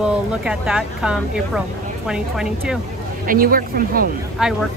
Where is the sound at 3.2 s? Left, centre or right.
Right.